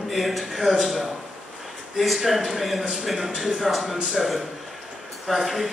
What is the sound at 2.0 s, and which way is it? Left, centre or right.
A man's voice, centre.